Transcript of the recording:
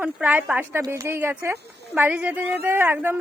এখন প্রায় 5টা বেজেই গেছে। বাড়ি যেতে যেতে একদম।